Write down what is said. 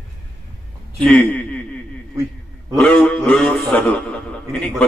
Ci. Wih. Lu, satu. Ini.